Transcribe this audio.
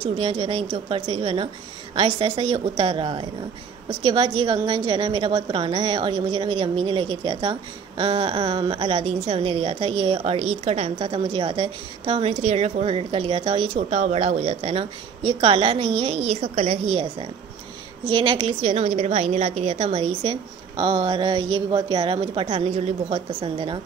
चूड़ियाँ जो है ना इनके ऊपर से जो है ना आहिस्ता आहिस्ता ये उतर रहा है ना। उसके बाद ये कंगन जो है ना मेरा बहुत पुराना है और ये मुझे ना मेरी अम्मी ने लेके दिया था, अलादीन से हमने लिया था ये, और ईद का टाइम था तब मुझे याद है, तब हमने 300-400 का लिया था। और ये छोटा और बड़ा हो जाता है ना, ये काला नहीं है, ये इसका कलर ही ऐसा है। ये नेकलेस जो है ना मुझे मेरे भाई ने ला के दिया था मरी से, और ये भी बहुत प्यारा, मुझे पठानी ज्वेलरी बहुत पसंद है ना।